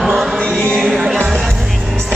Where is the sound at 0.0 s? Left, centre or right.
Centre.